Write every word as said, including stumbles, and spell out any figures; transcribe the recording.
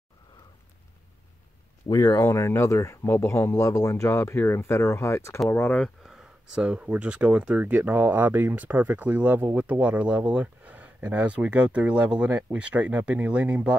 We are on another mobile home leveling job here in Federal Heights, Colorado. So we're just going through getting all I-beams perfectly level with the water leveler. And as we go through leveling it, we straighten up any leaning